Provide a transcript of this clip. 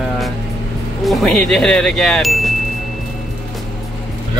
We did it again.